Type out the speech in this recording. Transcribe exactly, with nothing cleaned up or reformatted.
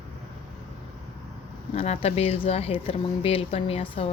आणि आता बेल जो आहे तर मग बेल पण मी असा.